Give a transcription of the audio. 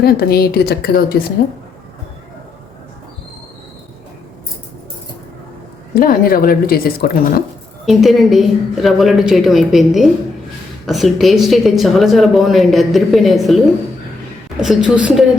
ఎంత నీట్గా చక్కగా వచ్చేసినాయి. ఇలా అన్ని రవ్వ లడ్లు చేసేసుకోవటమే మనం. ఇంతేనండి, రవ్వ లడ్డు చేయటం అయిపోయింది. అసలు టేస్ట్ అయితే చాలా చాలా బాగున్నాయండి, అద్దరిపోయినాయి అసలు. అసలు చూస్తుంటేనే.